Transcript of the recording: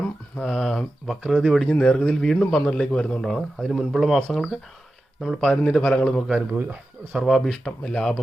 വക്രഗതി വെടിഞ്ഞ് നേർഗതിയിൽ വീണ്ടും 12ലേക്ക് വരുന്നതുകൊണ്ടാണ്. അതിന് മുൻപുള്ള മാസങ്ങൾക്ക് നമ്മൾ 11-ന്റെ ഫലങ്ങൾ നമുക്ക് സർവാഭീഷ്ടം ലാഭം.